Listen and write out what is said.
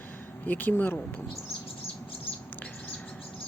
які ми робимо.